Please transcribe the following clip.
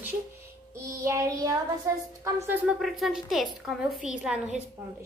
E aí ela vai fazer como se fosse uma produção de texto, como eu fiz lá no Responda.